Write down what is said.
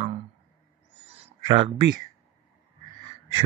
Rugby.